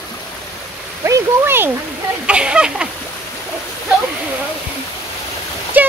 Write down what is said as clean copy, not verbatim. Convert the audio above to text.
Where are you going? I'm gonna go. It's so gross.